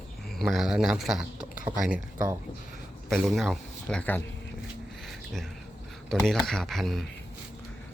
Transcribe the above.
มาแล้วน้ำสาดเข้าไปเนี่ยก็ ไปลุ้นเอาแล้วกัน ตัวนี้ราคาพัน